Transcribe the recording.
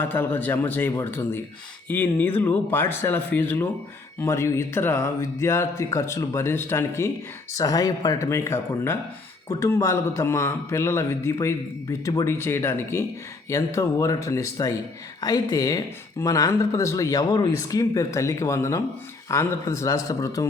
ఖాతాలకు జమ చేయబడుతుంది. ఈ నిధులు పాఠశాల ఫీజులు మరియు ఇతర విద్యార్థి ఖర్చులు భరించడానికి సహాయపడటమే కాకుండా కుటుంబాలకు తమ పిల్లల విద్యపై పెట్టుబడి చేయడానికి ఎంతో ఊరటనిస్తాయి. అయితే మన ఆంధ్రప్రదేశ్లో ఎవరు, ఈ స్కీమ్ పేరు తల్లికి వందనం. ఆంధ్రప్రదేశ్ రాష్ట్ర ప్రభుత్వం.